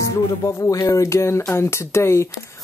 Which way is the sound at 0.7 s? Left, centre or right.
Left.